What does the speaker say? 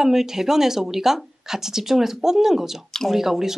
대변에서 우리가 같이 집중을 해서 뽑는 거죠. 우리가 우리.